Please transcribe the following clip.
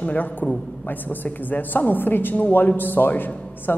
Melhor cru, mas se você quiser, só não frite no óleo de soja. Só.